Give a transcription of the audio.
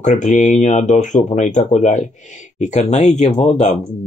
Okrepljenja dostupna i tako dalje. I kad naiđe voda